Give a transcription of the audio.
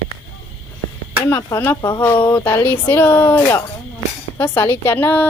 Em mà phở nó phở hồ ta li xí đó vậy. Có xả li chán nó.